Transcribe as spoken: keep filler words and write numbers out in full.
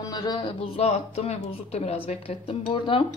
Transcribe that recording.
Onları buzluğa attım ve buzlukta biraz beklettim. Burada.